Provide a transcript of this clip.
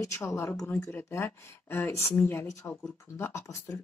Halları buna görə də ismin yiyəlik hal qrupunda apostrof.